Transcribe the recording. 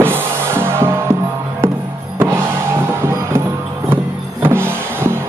(no speech)